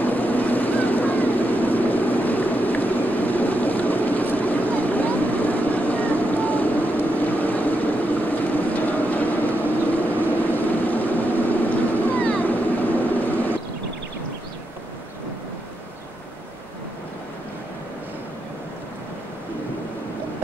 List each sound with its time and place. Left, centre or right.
0.0 s vehicle: left